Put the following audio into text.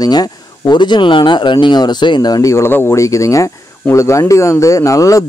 ஒரிஜினலான running hours இந்த வண்டி இவ்வளோ தான் ஓடிக்குதுங்க. உங்களுக்கு வண்டி வந்து நல்ல